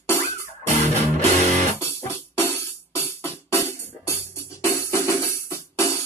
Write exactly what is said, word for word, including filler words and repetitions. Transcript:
(no speech)